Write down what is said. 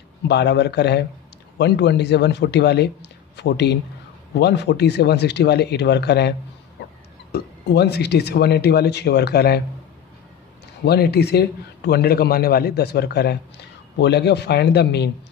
12 worker हैं, 120 से 140 वाले 14, 140 से 160 वाले 8 वर्कर हैं, 160 से 180 वाले 6 वर्कर हैं, 180 से 200 कमाने वाले 10 वर्कर हैं। बोला गया find the mean.